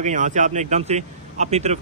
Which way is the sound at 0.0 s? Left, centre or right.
Centre.